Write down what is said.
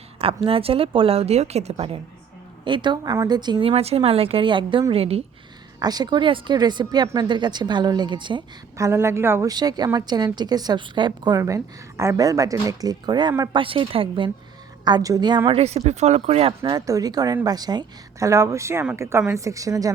আপনারা চাইলে পোলাও দিয়েও খেতে পারেন। এই তো আমাদের চিংড়ি মাছের মালাইকারি একদম রেডি। আশা করি আজকের রেসিপি আপনাদের কাছে ভালো লেগেছে। ভালো লাগলে অবশ্যই আমার চ্যানেলটিকে সাবস্ক্রাইব করবেন আর বেল বাটনে ক্লিক করে আমার পাশেই থাকবেন। আর যদি আমার রেসিপি ফলো করে আপনারা তৈরি করেন বাসায়, তাহলে অবশ্যই আমাকে কমেন্ট সেকশনে জানাবেন।